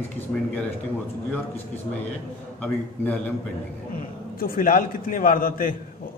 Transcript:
किस किस में इनकी अरेस्टिंग हो चुकी है और किस किस में ये अभी न्यायालय में पेंडिंग है। तो फिलहाल कितनी वारदातें?